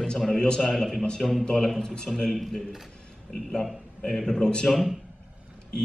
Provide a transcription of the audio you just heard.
Experiencia maravillosa, la filmación, toda la construcción de la preproducción.